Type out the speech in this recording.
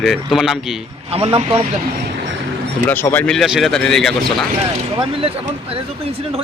তোমার নাম কি? আমার নাম প্রণব দেব। তোমরা সবাই মিলে সেটা তার রেগা করছো না? হ্যাঁ, সবাই মিলে। এখন তাদের যত ইনসিডেন্ট।